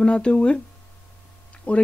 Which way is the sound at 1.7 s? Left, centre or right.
Centre.